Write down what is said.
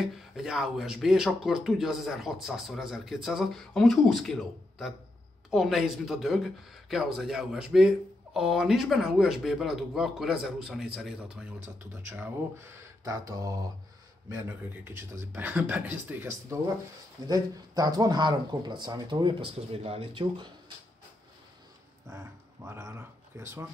Egy AUSB, és akkor tudja az 1600x1200-at, amúgy 20 kiló. Tehát olyan nehéz, mint a dög, kell hozzá egy AUSB. Ha nincs benne USB beledugva, akkor 1024x768-at tud a csávó. Tehát a mérnökök egy kicsit azért benézték ezt a dolgot. Mindegy. Tehát van három komplett számítógép, ezt közben így leállítjuk. Ne, marhára, kész van.